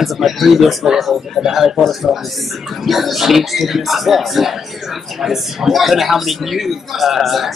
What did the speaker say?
Of my previous or the Harry Potter films be interested in this as well. I don't know how many new